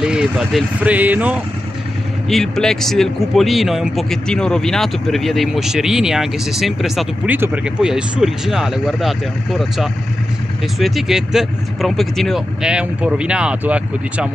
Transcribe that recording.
Leva del freno, il plexi del cupolino è un pochettino rovinato per via dei moscerini, anche se è sempre stato pulito, perché poi ha il suo originale, guardate, ancora c'ha le sue etichette, però un pochettino è un po' rovinato, ecco, diciamo.